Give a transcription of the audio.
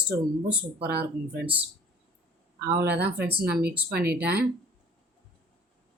ரொம்ப சூப்பராக இருக்கும் ஃப்ரெண்ட்ஸ். அவ்வளோதான் ஃப்ரெண்ட்ஸ், நான் மிக்ஸ் பண்ணிட்டேன்.